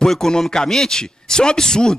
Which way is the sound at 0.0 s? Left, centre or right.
Centre.